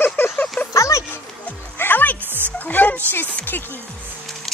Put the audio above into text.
I like scrumptious cookies.